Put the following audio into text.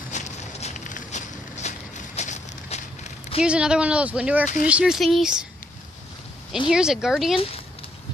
Here's another one of those window air conditioner thingies. And here's a Guardian.